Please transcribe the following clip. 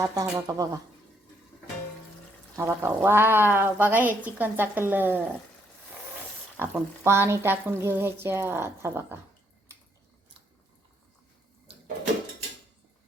आता हा बघा बघा, हा बघा, वा बघा हे चिकनचा कलर. आपण पाणी टाकून घेऊ ह्याच्यात. हा बघा.